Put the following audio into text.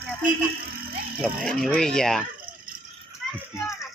Gamay ni Wiya.